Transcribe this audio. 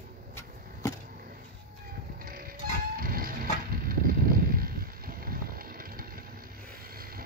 (no speech)